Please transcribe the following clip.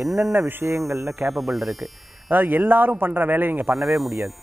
என்னென்ன விஷயங்களில் கேப்பபிள் இருக்குது, அதாவது எல்லாரும் பண்ணுற வேலையை நீங்கள் பண்ணவே முடியாது.